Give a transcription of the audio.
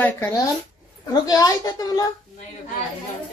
करें रुके आई थे तुम लोग।